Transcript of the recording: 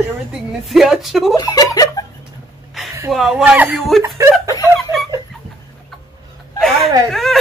Everything me see a true. Wow, one youth. Alright.